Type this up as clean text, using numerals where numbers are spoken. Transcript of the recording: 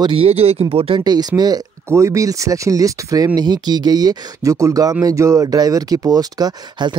और ये जो एक इम्पोर्टेंट है, इसमें कोई भी selection list frame नहीं की गई है जो कुलगाम में जो ड्राइवर की पोस्ट का हेल्थ।